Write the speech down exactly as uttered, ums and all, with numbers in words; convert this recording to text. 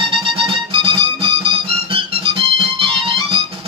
(no speech)